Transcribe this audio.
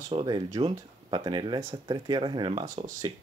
Del Jund, para tener esas tres tierras en el mazo, sí.